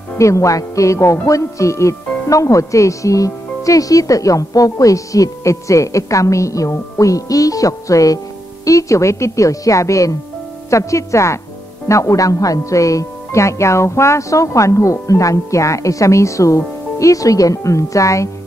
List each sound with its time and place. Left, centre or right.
0.2 s speech: left